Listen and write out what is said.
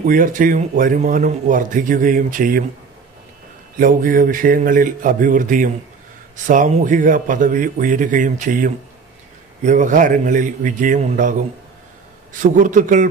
ഉയർച്ചയും വരുമാനം വർദ്ധിക്കുകയും ചെയ്യും. ലൗകിക വിഷയങ്ങളിൽ അഭിവൃദ്ധിയും സാമൂഹിക പദവി ഉയരുകയും ചെയ്യും. വ്യവഹാരങ്ങളിൽ വിജയമുണ്ടാകും. സുഹൃത്തുക്കൾ.